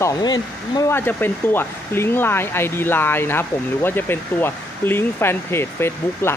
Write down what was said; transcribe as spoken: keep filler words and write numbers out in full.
ต่อไม่ไม่ว่าจะเป็นตัวลิงก์ ไลน์ ไอ ดี ไลน์นะครับผมหรือว่าจะเป็นตัวลิงก์แฟนเพจ Facebook หลัก